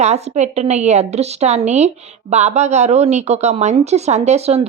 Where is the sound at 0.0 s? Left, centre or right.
Right.